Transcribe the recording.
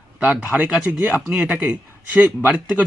তার ধারে কাছে গিয়ে আপনি এটাকে সে বাড়ির থেকে।